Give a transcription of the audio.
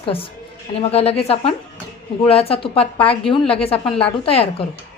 खसखस. आणि मग लगेच आपण गुळाचा तुपात पाक घेऊन लगेच आपण लाडू तयार करू.